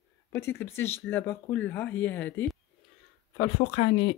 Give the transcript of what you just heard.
بغيتي تلبسي الجلابه كلها هي هذه. فالفوقاني.